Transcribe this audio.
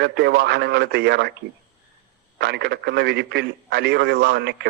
നേരത്തെ വാഹനങ്ങൾ തയ്യാറാക്കി. താൻ കിടക്കുന്ന വിരിപ്പിൽ അലി റളിയല്ലാഹു അൻഹു.